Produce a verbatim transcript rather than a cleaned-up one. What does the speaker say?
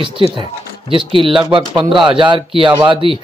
स्थित है, जिसकी लगभग पंद्रह हजार की आबादी।